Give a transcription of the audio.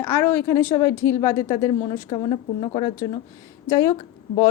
আরও এখানে সবাই ঢিল বাঁধে তাদের মনস্কামনা পূর্ণ করার জন্য। যাই হোক।